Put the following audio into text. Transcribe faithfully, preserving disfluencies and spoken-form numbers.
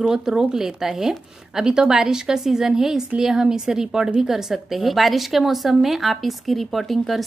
Growth रोक लेता है। अभी तो बारिश का सीजन है, इसलिए हम इसे रिपोर्ट भी कर सकते हैं। बारिश के मौसम में आप इसकी रिपोर्टिंग कर।